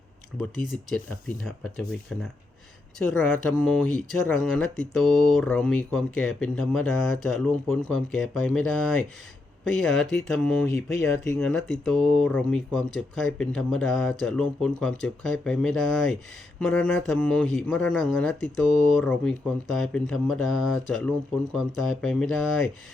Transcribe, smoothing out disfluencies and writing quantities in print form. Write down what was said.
บทที่ 17 อภิณหปัจจเวกขณะ Jarādhammomhi jaraṃ anatīto. เรามีความแก่เป็นธรรมดา จะล่วงพ้นความแก่ไปไม่ได้ Byādhidhammomhi byādhiṃ anatīto. เรามีความเจ็บไข้เป็นธรรมดา จะล่วงพ้นความเจ็บไข้ไปไม่ได้ Maraṇadhammomhi maraṇaṃ anatīto. เรามีความตายเป็นธรรมดา จะล่วงพ้นความตายไปไม่ได้